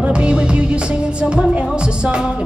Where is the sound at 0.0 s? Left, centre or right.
Centre.